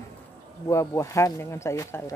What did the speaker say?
Buah-buahan dengan sayur-sayuran.